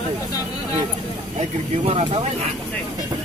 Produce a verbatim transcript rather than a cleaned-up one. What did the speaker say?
Ayo kieu mah rata we.